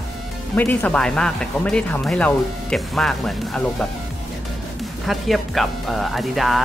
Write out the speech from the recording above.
ไม่ได้สบายมากแต่ก็ไม่ได้ทำให้เราเจ็บมากเหมือนอารมณ์แบบ ถ้าเทียบกับอาดิดา